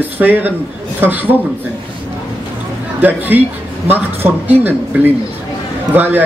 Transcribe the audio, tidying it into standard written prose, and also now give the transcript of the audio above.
Sphären verschwommen sind. Der Krieg macht von innen blind, weil er